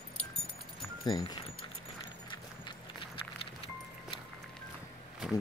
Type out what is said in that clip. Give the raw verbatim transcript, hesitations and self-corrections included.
I think.